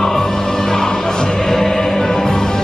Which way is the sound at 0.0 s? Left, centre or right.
Centre.